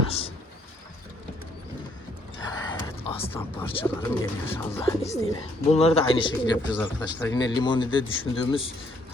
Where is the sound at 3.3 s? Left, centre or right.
Centre.